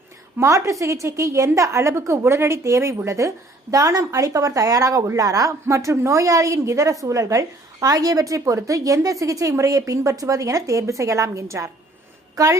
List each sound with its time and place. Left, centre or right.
0.3 s a woman's voice: right
12.4 s speech: right